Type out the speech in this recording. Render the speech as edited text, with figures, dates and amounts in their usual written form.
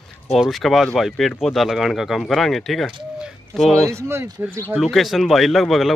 और उसके बाद भाई पेड़ पौधा लगाने का काम करांगे, ठीक है। तो लोकेशन भाई लगभग।